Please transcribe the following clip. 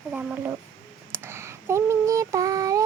အဲဒါမလို့သိမညစ်ပါတယ